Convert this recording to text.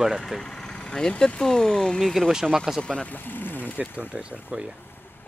వస్తుంది. ఎంత ఎత్తు మీకు వచ్చిన మక్క సొప్పని అట్లా? ఎంత ఎత్తు ఉంటుంది సార్ కొయ్య.